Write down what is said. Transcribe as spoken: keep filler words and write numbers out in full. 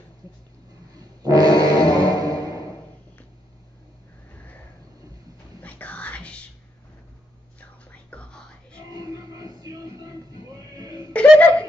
My gosh. Oh my gosh.